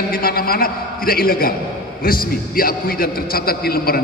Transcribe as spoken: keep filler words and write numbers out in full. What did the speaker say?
Di mana-mana tidak ilegal, resmi, diakui dan tercatat di lembaran.